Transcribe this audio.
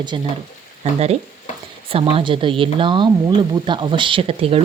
ಜನರು. ಅಂದರೆ ಸಮಾಜದ ಎಲ್ಲ ಮೂಲಭೂತ ಅವಶ್ಯಕತೆಗಳು.